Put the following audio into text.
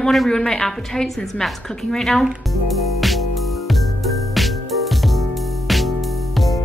I want to ruin my appetite since Matt's cooking right now.